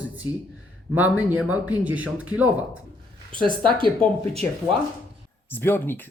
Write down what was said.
Mamy niemal 50 kW. Przez takie pompy ciepła zbiornik.